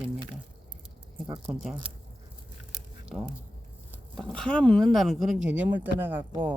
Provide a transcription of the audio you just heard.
됩니다. 해갖고 이제 또 딱 팔아먹는다는 그런 개념을 떠나갖고.